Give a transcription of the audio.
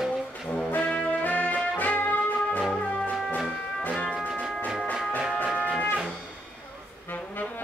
(no speech)